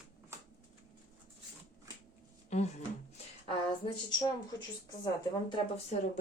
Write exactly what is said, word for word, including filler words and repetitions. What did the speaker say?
Угу. А, значить, що я вам хочу сказати? Вам треба все робити.